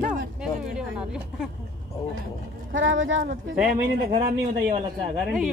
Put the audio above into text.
मैं तो वीडियो बना रही हूँ। खराब हो जाओ। 6 महीने तक खराब नहीं होता ये वाला चाय, गारंटी।